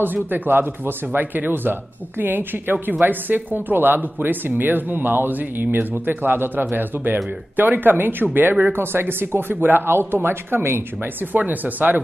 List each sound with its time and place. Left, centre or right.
0.0 s speech: right
11.3 s speech: right